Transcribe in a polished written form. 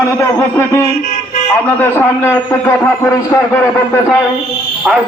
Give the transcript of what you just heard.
উপস্থিতি, আপনাদের সামনে একটি কথা পরিষ্কার করে বলতে চাই। আজ।